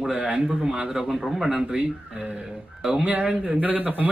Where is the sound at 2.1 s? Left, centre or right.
Right.